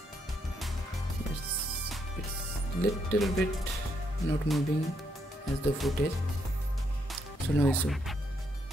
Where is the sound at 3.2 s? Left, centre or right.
Centre.